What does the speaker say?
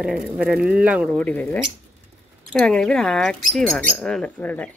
ഇവരെല്ലാം കൂടെ ഓടി വരുവേ. ഇവരങ്ങനെ ഇവർ ആക്റ്റീവാണ്. അതാണ് ഇവരുടെ.